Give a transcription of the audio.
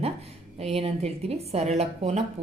ಏನಂತ ಹೇಳ್ತೀವಿ? ಸರಳ ಕೋನ.